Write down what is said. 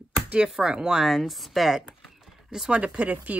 different ones, but I just wanted to put a few